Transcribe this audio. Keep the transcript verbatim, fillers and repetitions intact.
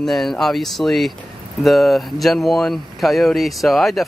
And then obviously the Gen one Coyote. So I definitely